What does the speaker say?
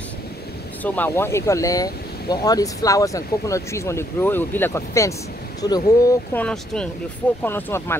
So my 1 acre land, when all these flowers and coconut trees, when they grow, it will be like a fence. So the whole cornerstone, the four cornerstone of my